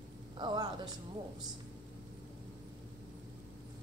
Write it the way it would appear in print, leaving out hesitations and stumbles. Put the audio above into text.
Oh wow, there's some wolves.